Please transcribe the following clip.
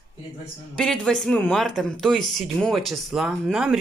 Перед 8 марта, то есть 7 числа, нам